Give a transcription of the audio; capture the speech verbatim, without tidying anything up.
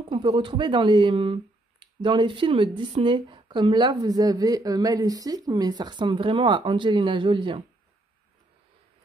Qu'on peut retrouver dans les, dans les films Disney. Comme là, vous avez euh, Maléfique, mais ça ressemble vraiment à Angelina Jolie, hein.